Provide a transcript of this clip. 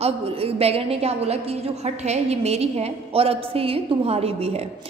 अब बैगर ने क्या बोला कि ये जो हट है ये मेरी है और अब से ये तुम्हारी भी है।